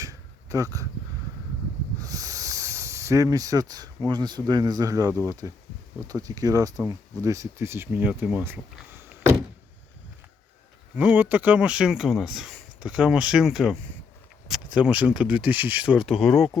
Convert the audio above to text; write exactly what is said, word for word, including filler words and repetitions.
Так, сімдесят можна сюди і не заглядувати. Ото тільки раз там в десять тисяч міняти масло. Ну, от така машинка у нас. Така машинка. Ця машинка дві тисячі четвертого року.